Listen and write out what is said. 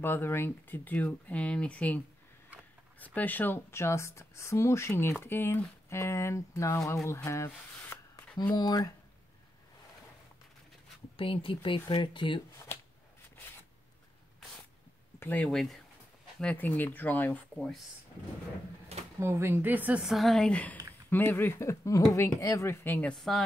Bothering to do anything special, just smooshing it in, and now I will have more painty paper to play with, letting it dry, of course. Moving this aside, moving everything aside.